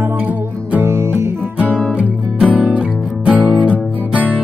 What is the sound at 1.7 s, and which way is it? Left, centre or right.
Music, centre.